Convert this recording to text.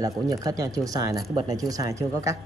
Là của Nhật hết nha, chưa xài nè, cái bịch này chưa xài, chưa có cắt.